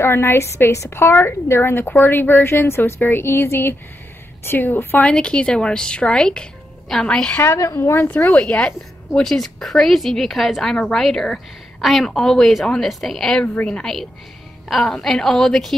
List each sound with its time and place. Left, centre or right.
0.0 s a woman's voice: left
5.1 s speech: centre
7.4 s speech: left
7.9 s speech: left; by 15.7 s centre